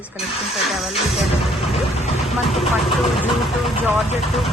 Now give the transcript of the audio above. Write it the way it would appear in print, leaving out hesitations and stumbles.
Collections అయితే availability అనేది ఉంటుంది. మనకు పట్టు, జూటు, జార్జెట్.